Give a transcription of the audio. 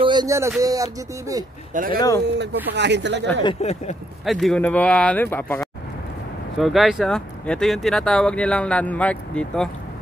UN yan, si RGTV. Talagang nagpapakain talaga. Ay, di ko na ba ano, papaka. So guys, ano, ito yung tinatawag nilang landmark dito.